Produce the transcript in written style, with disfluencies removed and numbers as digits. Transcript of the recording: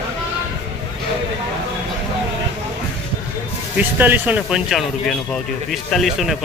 4595 રૂપિયાનો ભાવ થયો. 4500.